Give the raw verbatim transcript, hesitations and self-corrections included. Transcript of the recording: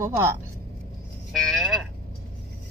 บ่พ่อ เออ